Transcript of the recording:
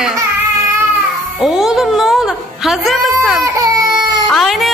Oğlum ne oldu? Hazır mısın? Ayna.